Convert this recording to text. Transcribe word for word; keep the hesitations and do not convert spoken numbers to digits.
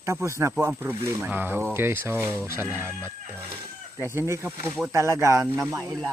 Tapos na po ang problema nito. Okay, so salamat po. Kaya sinikap ko po talaga na maila.